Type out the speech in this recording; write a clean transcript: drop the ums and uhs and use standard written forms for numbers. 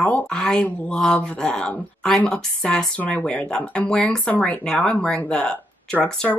I love them. I'm obsessed when I wear them. I'm wearing some right now. I'm wearing the drugstore